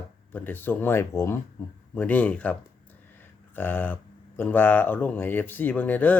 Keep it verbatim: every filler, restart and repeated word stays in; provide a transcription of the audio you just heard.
เพิ่นได้ส่งมาให้ผมมื้อนี้ครับ ครับเพิ่นว่าเอาลงให้ FC เบิ่งแหน่เด้อ